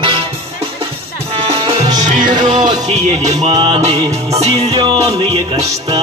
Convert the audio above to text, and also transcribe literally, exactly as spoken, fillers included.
Широкие лиманы, зеленые каштаны.